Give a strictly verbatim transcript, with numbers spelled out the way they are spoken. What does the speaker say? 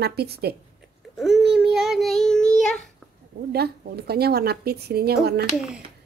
Peach deh. Ini warna ini ya. Udah, pokoknya warna peach, sininya warna.